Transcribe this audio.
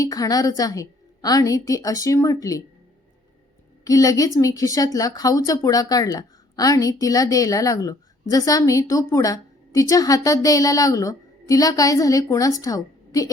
खाणारच आहे. आणि ती अशी म्हटली की लगेच मी खिशातला खाऊचा पुडा काढला आणि तिला द्यायला लागलो. जसा मी तो पुडा तिच्या हातात द्यायला लागलो, तिला काय झाले कुणास ठाऊक, ती.